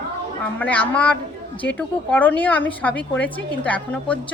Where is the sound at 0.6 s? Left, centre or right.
Centre.